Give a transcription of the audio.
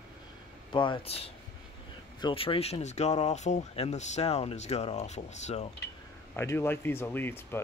But filtration is god-awful, and the sound is god-awful. So I do like these Elites, but